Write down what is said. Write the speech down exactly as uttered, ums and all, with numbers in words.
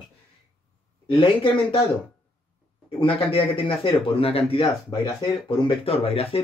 Le he incrementado una cantidad que tiende a cero por una cantidad va a ir a cero, por un vector va a ir a cero.